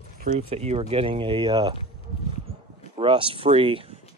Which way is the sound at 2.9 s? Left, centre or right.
Centre.